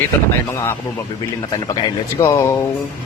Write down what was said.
Dito na tayo mga kabarba, bibili na tayo ng pagkain. Let's go!